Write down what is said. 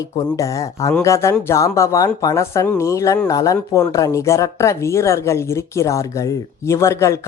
கொண்ட அங்கதன், ஜாம்பவான், பனசன், நீலன், நலன் போன்ற நிகரற்ற வீரர்கள் இருக்கிறார்கள். இவர்கள்.